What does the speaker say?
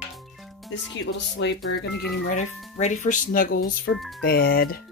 This cute little sleeper. Gonna get him ready for snuggles for bed.